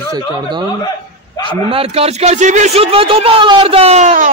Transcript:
Tekrardan. Şimdi Mert karşı karşıya bir şut ve top ağlarda.